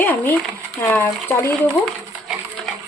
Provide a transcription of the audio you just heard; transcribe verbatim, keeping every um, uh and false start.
আমি চালিয়ে দেবো।